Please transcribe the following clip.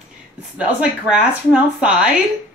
It smells like grass from outside.